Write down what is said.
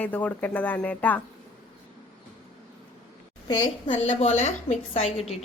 ചെയ്ത് കൊടുക്കേണ്ടതാണ് കേട്ടോ. നല്ല പോലെ മിക്സായി കിട്ടിയിട്ടുണ്ട്.